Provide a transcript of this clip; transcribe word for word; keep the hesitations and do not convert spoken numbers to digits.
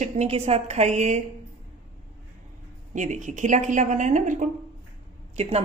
चटनी के साथ खाइए। ये देखिए खिला खिला बना है ना, बिल्कुल कितना।